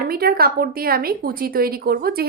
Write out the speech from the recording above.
Metre কাপড় দিয়ে আমি কুচি তৈরি করব।